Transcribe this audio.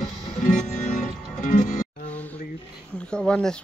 We've got to run this.